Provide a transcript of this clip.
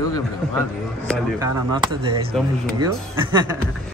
Gabriel, valeu. Você é um cara nota 10. Tamo junto. Viu?